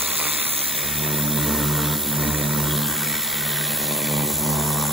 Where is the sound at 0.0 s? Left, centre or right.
Centre.